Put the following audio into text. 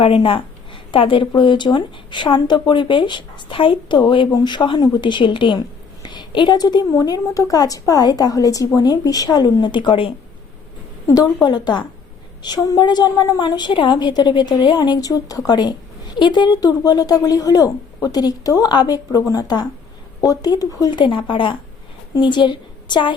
পারে না। তাদের প্রয়োজন শান্ত পরিবেশ, স্থায়িত্ব এবং সহানুভূতিশীল টিম। এরা যদি মনের মতো কাজ পায়, তাহলে জীবনে বিশাল উন্নতি করে। দুর্বলতা। সোমবারে জন্মানো মানুষেরা ভেতরে ভেতরে অনেক যুদ্ধ করে। এদের দুর্বলতাগুলি হল অতিরিক্ত আবেগ প্রবণতা, অতীত ভুলতে না পারা, নিজের।